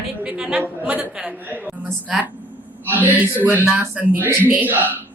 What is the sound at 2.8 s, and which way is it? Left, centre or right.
A woman's voice, right.